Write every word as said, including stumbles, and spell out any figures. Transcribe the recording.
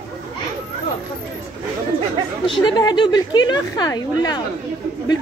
واش دابا هادو بالكيلو اخاي ولا؟